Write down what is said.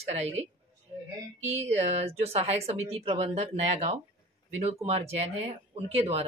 कराई गई कि जो सहायक समिति प्रबंधक नया गांव विनोद कुमार जैन है, उनके द्वारा।